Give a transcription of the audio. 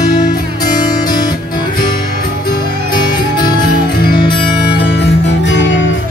(no speech)